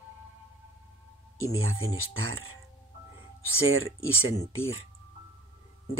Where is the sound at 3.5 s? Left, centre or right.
Right.